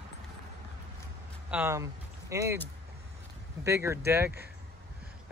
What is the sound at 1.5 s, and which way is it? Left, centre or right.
Speech, centre.